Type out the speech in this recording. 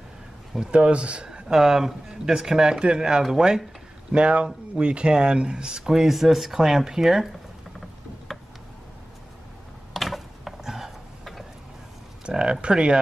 With those disconnected and out of the way, now we can squeeze this clamp here. It's a pretty